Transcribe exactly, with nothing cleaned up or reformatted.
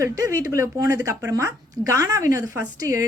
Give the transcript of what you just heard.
சொல்லிட்டு வீட்டுக்குள்ளே போனதுக்கு அப்புறமா கானா வினோத் ஃபர்ஸ்ட்.